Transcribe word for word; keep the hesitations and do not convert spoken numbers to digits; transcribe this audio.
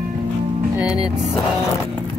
And it's um,